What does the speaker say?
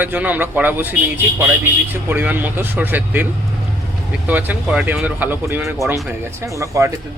এর জন্য আমরা কড়া বসিয়ে নিয়েছি। কড়াই দিয়ে দিচ্ছি পরিমাণ মতো সর্ষের তেল। দেখতে পাচ্ছেন কড়াইটি আমাদের ভালো পরিমাণে গরম হয়ে গেছে। আমরা কড়াইটিতে।